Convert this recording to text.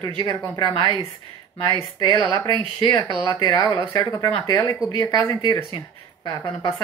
Outro dia quero comprar mais tela lá pra encher aquela lateral lá. O certo é comprar uma tela e cobrir a casa inteira, assim, ó, pra não passar.